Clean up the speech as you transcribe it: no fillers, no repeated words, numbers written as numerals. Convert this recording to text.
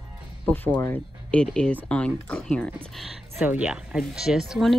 before it is on clearance. So yeah, I just wanted